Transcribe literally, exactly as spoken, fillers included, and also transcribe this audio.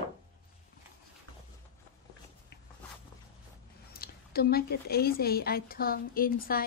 To make it easy, I turn inside.